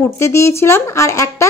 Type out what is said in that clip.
ফুটতে দিয়েছিলাম আর একটা